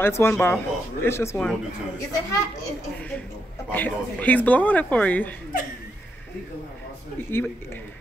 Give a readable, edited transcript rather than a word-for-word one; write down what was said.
It's one ball. It's just one. Is it hot? He's blowing it for you.